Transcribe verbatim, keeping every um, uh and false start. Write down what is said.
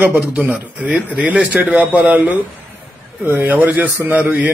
బతుకుతున్నారు. Real estate వ్యాపారాలు ఎవరు చేస్తున్నారు? ఏ